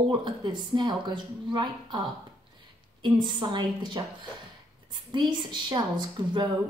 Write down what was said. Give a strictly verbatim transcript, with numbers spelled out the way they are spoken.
Of the snail goes right up inside the shell. These shells grow.